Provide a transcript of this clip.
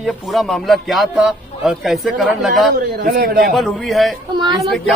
ये पूरा मामला क्या था, कैसे करंट लगा, इसकी केबल हुई है, इसमें क्या?